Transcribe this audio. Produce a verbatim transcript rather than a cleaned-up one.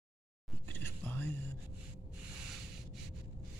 Tigris bahaya.